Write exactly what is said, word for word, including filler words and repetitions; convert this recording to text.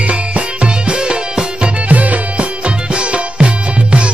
(no speech)